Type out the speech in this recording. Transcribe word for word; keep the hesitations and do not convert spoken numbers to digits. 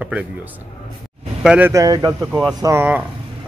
कपड़े भी होसन। पहले तो ये गल तको असां।